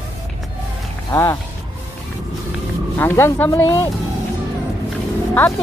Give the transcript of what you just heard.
Hanggang sa muli. Happy.